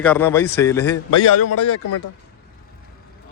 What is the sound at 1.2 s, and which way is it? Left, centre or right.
Speech, left.